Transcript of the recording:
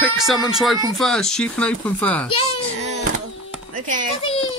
Pick someone to open first. You can open first. Yay! Oh, okay.